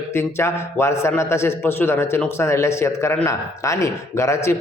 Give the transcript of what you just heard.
व्यक्तींच्या वारसांना तसेच पशुधनाचे नुकसान झालेल्या शेतकऱ्यांना आणि घराची.